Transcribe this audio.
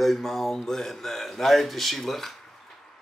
In mijn handen. En nee, het is zielig.